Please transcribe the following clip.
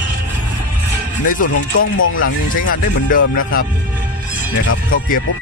ในส่วนของกล้องมองหลังยังใช้งานได้เหมือนเดิมนะครับ เนี่ยครับเข้าเกียร์ปุ๊บ